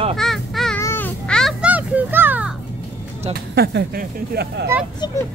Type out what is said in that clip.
아빠 그거. 자, 나 지금.